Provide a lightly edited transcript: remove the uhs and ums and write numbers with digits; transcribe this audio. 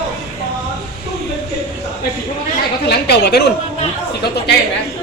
ไม่ผิดเขาไม่ใช่เขาข้างหลังเจ้าบ่ตัวนู่นที่เขาตกใจเห็นไหม